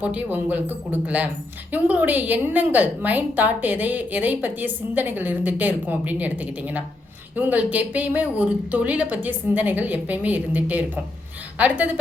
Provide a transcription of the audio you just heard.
உங்களுக்கு கொடுக்கல. இவங்களுடைய எண்ணங்கள், மைண்ட் தாட் எதை பற்றிய சிந்தனைகள் இருந்துகிட்டே இருக்கும் அப்படின்னு எடுத்துக்கிட்டிங்கன்னா, இவங்களுக்கு எப்பயுமே ஒரு தொழிலை பற்றிய சிந்தனைகள் எப்பயுமே இருந்துகிட்டே இருக்கும். அடுத்தது.